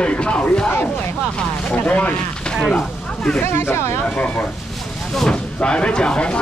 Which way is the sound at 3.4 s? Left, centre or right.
Left.